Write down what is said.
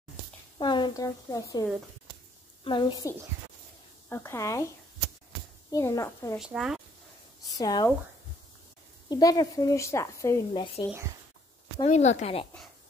Mom, I'm done with my food. Let me see. Okay. You did not finish that. So, you better finish that food, Missy. Let me look at it.